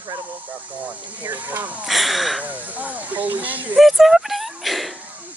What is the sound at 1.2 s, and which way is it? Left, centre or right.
Hiss, right.